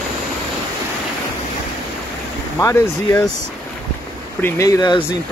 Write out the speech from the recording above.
Maresias, primeiras impressões.